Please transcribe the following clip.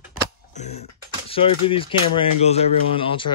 Sorry for these camera angles, everyone. I'll try